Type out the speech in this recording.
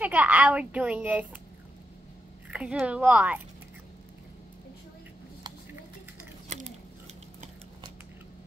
Take an hour doing this because there's a lot. Actually, just make it 22 minutes.